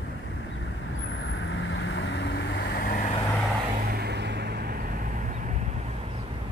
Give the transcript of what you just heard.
(no speech)